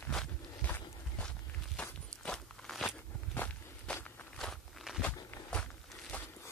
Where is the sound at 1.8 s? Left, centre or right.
Centre.